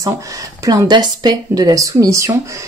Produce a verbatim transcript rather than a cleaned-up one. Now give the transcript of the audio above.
Plein d'aspects de la soumission.